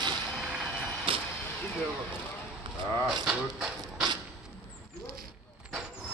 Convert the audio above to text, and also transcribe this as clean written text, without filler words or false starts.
Ja, goed.